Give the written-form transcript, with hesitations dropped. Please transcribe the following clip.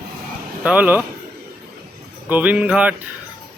এটা হলো গোবিন্দঘাট।